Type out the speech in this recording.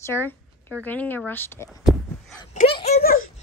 Sir, you're getting arrested. Get in the...